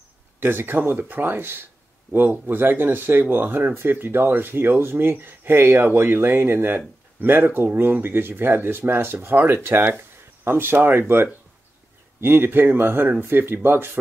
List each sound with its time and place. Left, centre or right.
0.4 s speech: right